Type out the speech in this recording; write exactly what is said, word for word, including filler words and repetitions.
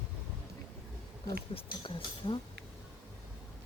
Така просто краса.